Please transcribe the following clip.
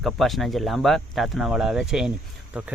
કપાસના જે લાંબા તાતણાવાળા આવે છે એની. તો.